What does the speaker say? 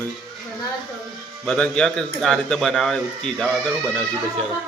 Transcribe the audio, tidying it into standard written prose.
બધાને કહેવા કે આ રીતે બનાવે એવું કીધા વગર હું બનાવશું પછી.